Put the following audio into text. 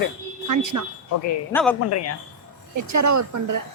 Kanchana. Okay, என்ன work பண்றீங்க? ஹெச்ஆராக work பண்ணுறேன்.